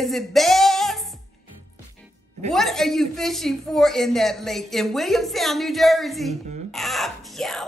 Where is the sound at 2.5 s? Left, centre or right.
Centre.